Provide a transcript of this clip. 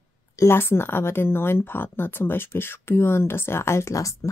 lassen aber den neuen Partner zum Beispiel spüren, dass er Altlasten